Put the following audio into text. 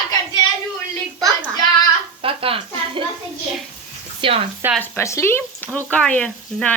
Пока. Пока. Саш, посиди. Все, Саш, пошли. Гукає на.